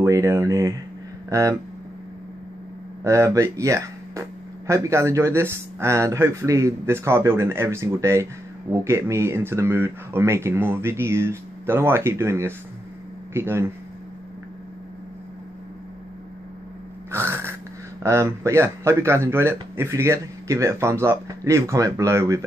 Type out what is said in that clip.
Way down here. But yeah, hope you guys enjoyed this, and hopefully this car building every single day will get me into the mood of making more videos. Don't know why I keep doing this. Keep going. But yeah, hope you guys enjoyed it. If you did, give it a thumbs up. Leave a comment below with